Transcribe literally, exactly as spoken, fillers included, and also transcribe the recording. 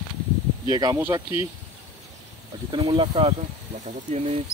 Llegamos aquí, aquí tenemos la casa, la casa tiene